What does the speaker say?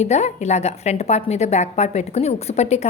మీద ఇలాగా front part మీద బ్యాక్ పార్ట్ పెట్టుకుని ఉక్సు పట్టి.